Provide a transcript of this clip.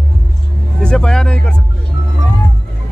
जिसे बयां नहीं कर सकते।